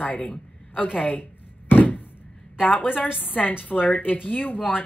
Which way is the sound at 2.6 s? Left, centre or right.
Left.